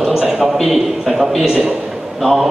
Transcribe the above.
ต้องใส่ copy ใส่ copy เสร็จน้อง